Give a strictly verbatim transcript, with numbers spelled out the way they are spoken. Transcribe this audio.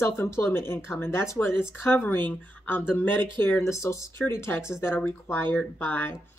Self-employment income, and that's what is covering um, the Medicare and the Social Security taxes that are required by